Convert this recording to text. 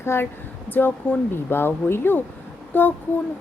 যখন বিবাহ হইল তখন।